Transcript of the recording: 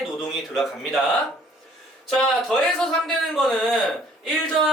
노동이 들어갑니다. 자, 더해서 3 되는 거는 1 더하기.